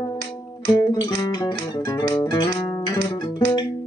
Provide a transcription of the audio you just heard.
(no speech)